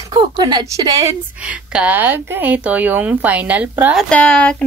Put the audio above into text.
Coconut shreds. Kag ito yung final product.